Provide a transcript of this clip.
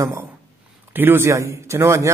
မောင်ဒီလိုဆရာကြီးကျွန်တော်ကည